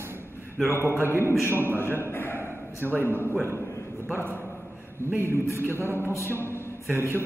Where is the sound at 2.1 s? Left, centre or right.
Left.